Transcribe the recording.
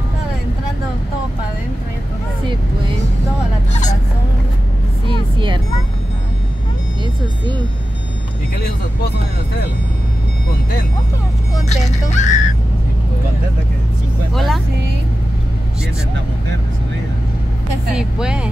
Estaba entrando todo para adentro, yo creo. Sí, pues. Toda la picazón. Sí, cierto. Eso sí. ¿Y qué le dijo su esposo, doña Estela? ¿Contento? Oh, contento. Sí, pues. Contento que 50 Hola. Sí. Tiene la mujer de su vida. Sí, pues.